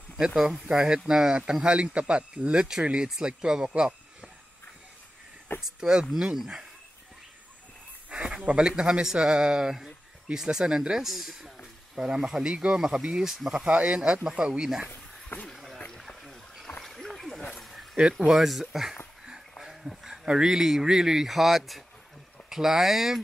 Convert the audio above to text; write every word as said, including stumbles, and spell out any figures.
Ito, kahit na tanghaling tapat, literally it's like twelve o'clock. It's twelve noon. Pabalik na kami sa Isla San Andres para makaligo, makabihis, makakain at makauwi na. It was a really, really hot climb.